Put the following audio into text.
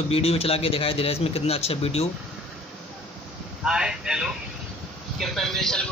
Video चला के दिखाई दे रहा है, इसमें कितना अच्छा video. Hi hello, कृपया मेरे चैनल।